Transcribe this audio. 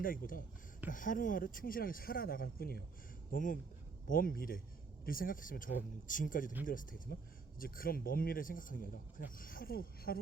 한다기보다 그냥 하루하루 충실하게 살아나갈 뿐이에요. 너무 먼 미래를 생각했으면 저는 지금까지도 힘들었을 테지만 이제 그런 먼 미래를 생각하는 게 아니라 그냥 하루하루.